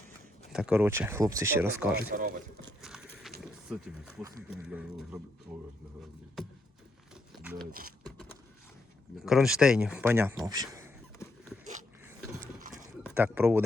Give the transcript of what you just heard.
Та коротше, хлопці ще розкажуть. С этими, с пластинками для граб... Ой, для граблей. Для этих. Кронштейнів, понятно, в общем. Так, проводимо.